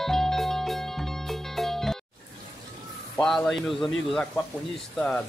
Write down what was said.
Fala aí, meus amigos aquaponistas,